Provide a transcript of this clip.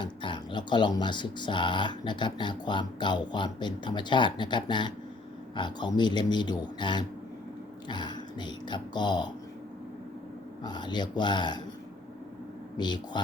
ต่างๆ แล้วก็ลองมาศึกษานะครับนะความเก่าความเป็นธรรมชาตินะครับนะ ของมีดเล่มนี้ดูนะ นี่ครับก็ เรียกว่า มีความ